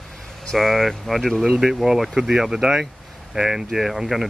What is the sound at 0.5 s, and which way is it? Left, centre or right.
Speech, centre.